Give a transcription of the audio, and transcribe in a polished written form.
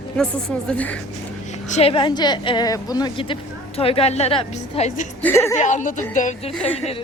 Nasılsınız dedi. Şey bence bunu gidip Toygarlara bizi taciz ettiler diye anlatıp dövdürtebiliriz.